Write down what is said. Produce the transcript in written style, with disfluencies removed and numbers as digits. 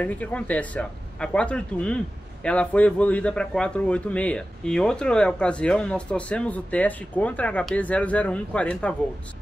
O que que acontece, ó? A 481 ela foi evoluída para 486. Em outra ocasião, nós trouxemos o teste contra a HP 001 40 volts.